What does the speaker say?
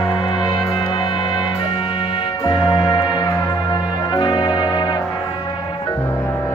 (no speech)